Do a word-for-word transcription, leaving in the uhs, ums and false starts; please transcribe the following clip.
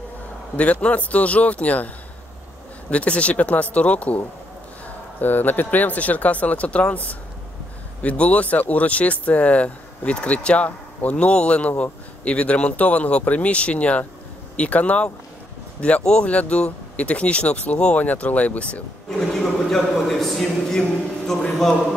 дев'ятнадцятого жовтня дві тисячі п'ятнадцятого року на підприємстві «Черкасиелектротранс» відбулося урочисте відкриття оновленого і відремонтованого приміщення і канав для огляду і технічного обслуговування тролейбусів. Я хотів би подякувати всім тим, хто приймав